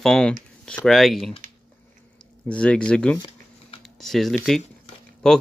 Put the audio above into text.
Phone, Scraggy, Zigzagoon, Sizzlipede.